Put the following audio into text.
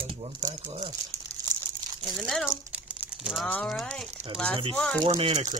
There's one pack left. In the middle. All right. Last There's going to be one. 4 mana crystals.